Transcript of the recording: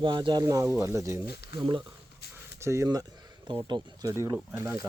വാചാലനാവുകയല്ല ചെയ്യുന്നത്. നമ്മൾ ചെയ്യുന്ന തോട്ടവും ചെടികളും എല്ലാം.